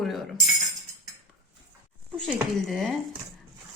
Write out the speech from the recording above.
Yoğuruyorum. Bu şekilde.